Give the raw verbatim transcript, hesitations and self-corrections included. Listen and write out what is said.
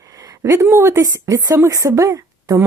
Відмовитись від самих себе то.